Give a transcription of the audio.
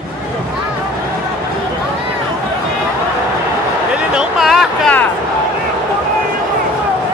Ele não marca!